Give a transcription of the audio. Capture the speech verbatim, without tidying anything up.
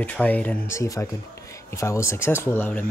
Try it and see if I could, if I was successful, I would have.